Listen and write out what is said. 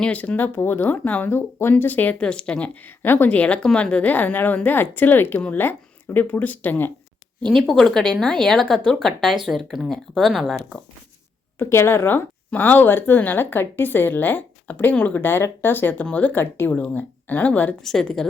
வச்சுருந்தா போதும். நான் வந்து கொஞ்சம் சேர்த்து வச்சிட்டேங்க. அதனால் கொஞ்சம் இலக்கமாக இருந்தது. அதனால் வந்து அச்சில் வைக்க முடியல, அப்படியே பிடிச்சிட்டேங்க. இனிப்பு கொழுக்கட்டைன்னா ஏலக்காய் தூள் கட்டாயம் சேர்க்கணுங்க, அப்போ தான் நல்லாயிருக்கும். இப்போ கிளறோம். மாவு வறுத்ததுனால கட்டி சேரல, அப்படியே உங்களுக்கு டைரெக்டாக சேர்த்தும் போது கட்டி விழுவுங்க. அதனால் வறுத்து சேர்த்துக்கிறது.